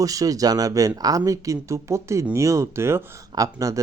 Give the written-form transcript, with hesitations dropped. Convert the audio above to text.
অবশ্যই জানাবেন। আমি কিন্তু প্রতিনিয়ত আপনাদের।